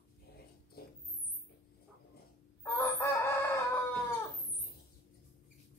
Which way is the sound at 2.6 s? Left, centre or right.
Centre.